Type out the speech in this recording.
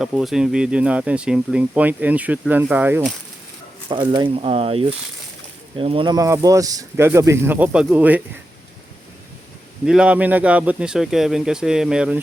Tapusin yung video natin. Simpleng point and shoot lang tayo. Pa-align, maayos. Yan muna mga boss. Gagabihin ako pag uwi. Hindi lang kami nag-abot ni Sir Kevin kasi meron